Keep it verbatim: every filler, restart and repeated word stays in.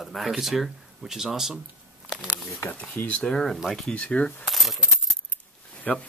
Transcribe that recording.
The Mac is here, which is awesome. And we've got the keys there, and my keys here. Look at them. Yep.